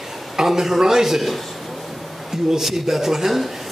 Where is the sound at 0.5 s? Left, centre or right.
Centre.